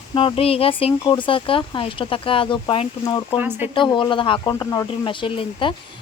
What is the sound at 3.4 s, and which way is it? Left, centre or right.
Speech, centre.